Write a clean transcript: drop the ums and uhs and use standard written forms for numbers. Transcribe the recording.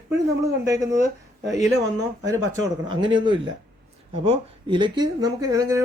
എപ്പോഴും നമ്മൾ കണ്ടേക്കുന്നത് ഇല വന്നോ അതിന് പച്ച കൊടുക്കണം, അങ്ങനെയൊന്നുമില്ല. അപ്പോൾ ഇലയ്ക്ക് നമുക്ക് ഏതെങ്കിലും